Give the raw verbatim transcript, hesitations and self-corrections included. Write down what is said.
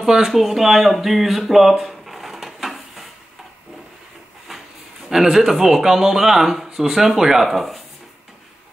Van een schroevendraaier, duwen ze plat. En dan zit de voorkant al eraan. Zo simpel gaat dat.